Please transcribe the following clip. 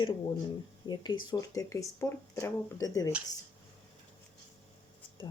Червоними. Який сорт, який спорт, треба буде дивитися.